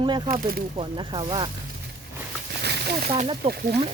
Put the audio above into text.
แม่เข้าไปดูก่อนนะคะว่า โอ้ตายแล้วตกขุม